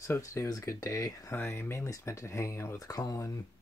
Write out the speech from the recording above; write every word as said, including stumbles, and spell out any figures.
So today was a good day. I mainly spent it hanging out with Colin.